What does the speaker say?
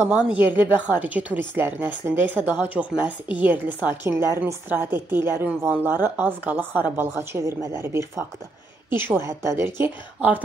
Zaman yerli və xarici turistlərin, əslində isə daha çox məhz yerli sakinlərin istirahət etdikləri ünvanları az qala xarabalığa çevirmələri bir faktdır. İş o həddədir ki, artıq